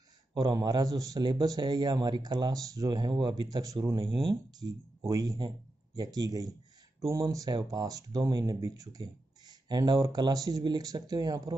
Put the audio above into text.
और हमारा जो सिलेबस है या हमारी क्लास जो है वो अभी तक शुरू नहीं की हुई है या की गई। 2 months have passed, 2 महीने बीत चुके हैं। And our classes भी लिख सकते हो यहाँ पर।